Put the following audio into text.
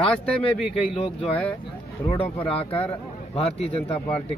रास्ते में भी कई लोग जो है रोडों पर आकर भारतीय जनता पार्टी।